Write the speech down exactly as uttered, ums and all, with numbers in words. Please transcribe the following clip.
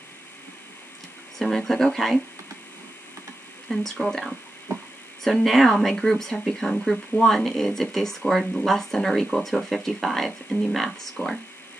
So I'm going to click OK and scroll down. So now my groups have become, group one is if they scored less than or equal to a fifty-five in the math score.